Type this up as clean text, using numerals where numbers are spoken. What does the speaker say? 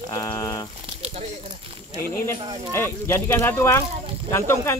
Ini jadikan satu bang. Cantumkan.